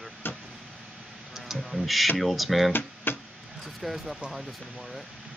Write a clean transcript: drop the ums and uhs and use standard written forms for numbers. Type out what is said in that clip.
And shields, man. This guy's not behind us anymore, right?